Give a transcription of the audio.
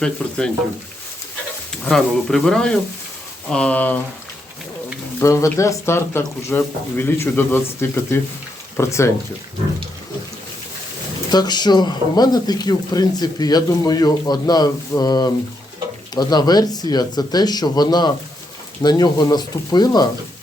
5% гранулу прибираю, а БМВД старт так вже увеличую до 25%. Так що у мене такі, в принципі, я думаю, одна версія — це те, що вона на нього наступила.